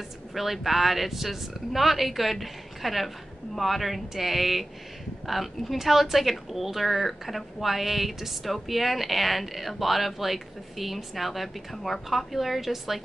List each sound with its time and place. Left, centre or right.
0.3 s a woman's voice: centre